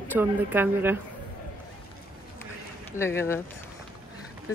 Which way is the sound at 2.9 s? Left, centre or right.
Centre.